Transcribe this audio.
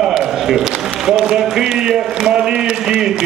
Козаки, як малі діти.